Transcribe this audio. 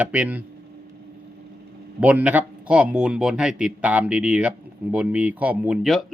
จะเป็น บนนะครับ ข้อมูลบนให้ติดตามดีๆครับ บนมีข้อมูลเยอะ